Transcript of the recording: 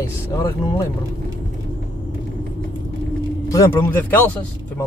Agora que não me lembro. Por exemplo, eu mudei de calças, foi uma